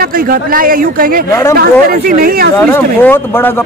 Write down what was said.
कोई घपला या यूं कहेंगे ट्रांसपेरेंसी नहीं है उस लिस्ट में। बहुत बड़ा।